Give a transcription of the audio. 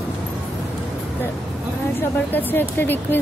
আর সবার কাছে একটা রিকোয়েস্ট।